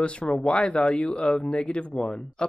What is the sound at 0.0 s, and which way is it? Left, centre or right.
Speech, left.